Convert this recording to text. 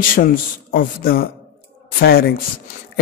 Functions of the pharynx.